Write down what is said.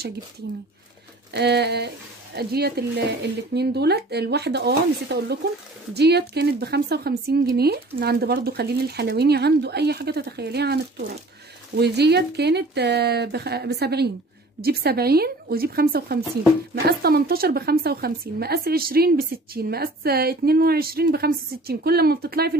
جبتيني. ديت الاتنين دولت. الواحدة نسيت أقول لكم، ديت كانت ب55 جنيه من عند برضو خليل الحلواني، عنده اي حاجة تتخيليها عن التورت. وديت كانت ب70، دي ب70 ودي ب55. مقاس 18 ب55، مقاس 20 ب60، مقاس 22 ب65. كل ما بتطلعي في.